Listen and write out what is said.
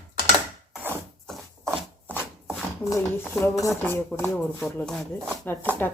ரொம்ப சுலபமாக செய்யக்கூடிய ஒரு பொருள் தான் அது. லட்டு.